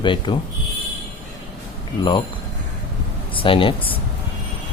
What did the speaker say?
By 2 log sin x.